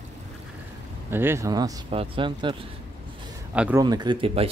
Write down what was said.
Здесь у нас спа-центр. Огромный крытый бассейн.